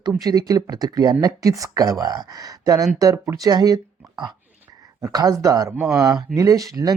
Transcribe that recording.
तुमची देखील प्रतिक्रिया नक्कीच कळवा. त्यानंतर पुढचे आहेत खासदार निलेश.